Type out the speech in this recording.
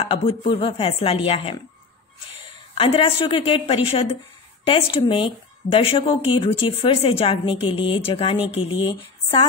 अभूतपूर्व फैसला लिया है। अंतर्राष्ट्रीय क्रिकेट परिषद टेस्ट में दर्शकों की रुचि फिर से जगाने के लिए 7